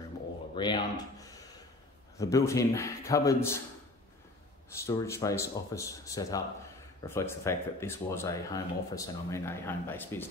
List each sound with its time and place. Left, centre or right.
0.6 s speech: centre
4.8 s speech: centre